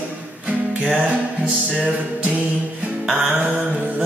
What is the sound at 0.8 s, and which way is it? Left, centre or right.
Music, right.